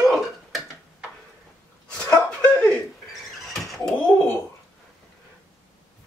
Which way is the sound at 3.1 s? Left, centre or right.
Centre.